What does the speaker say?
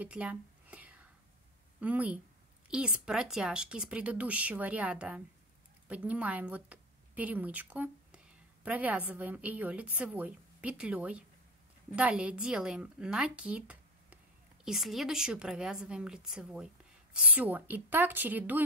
Петля. Мы из протяжки, из предыдущего ряда поднимаем вот перемычку, провязываем ее лицевой петлей, далее делаем накид и следующую провязываем лицевой. Все, и так чередуем.